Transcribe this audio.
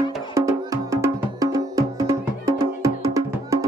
(no speech)